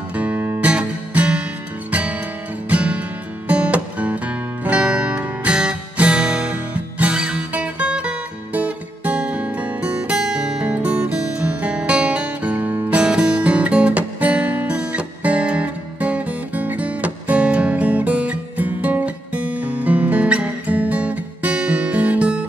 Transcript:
(no speech)